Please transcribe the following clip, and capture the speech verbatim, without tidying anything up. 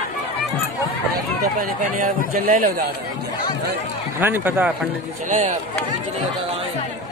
जूता पहने पहने यार वो जल लो ज्यादा। हमें नहीं पता पंडित जी। चले यार।